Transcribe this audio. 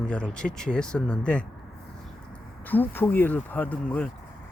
종자를 채취했었는데 두 포기에서 받은 걸.